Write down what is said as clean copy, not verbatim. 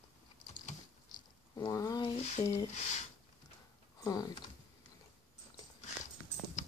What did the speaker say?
Why is... Hold on.